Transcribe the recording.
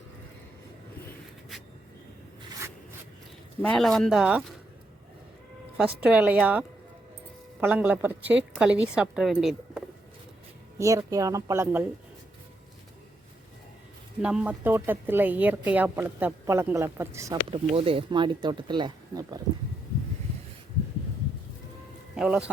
மேலே வந்தால் ஃபஸ்ட்டு வேலையாக பழங்களை பறித்து கழுவி சாப்பிட வேண்டியது. இயற்கையான பழங்கள், நம்ம தோட்டத்தில் இயற்கையாக பழுத்த பழங்களை பறித்து சாப்பிடும்போது மாடி தோட்டத்தில் இங்கே பாருங்கள் எவ்வளோ.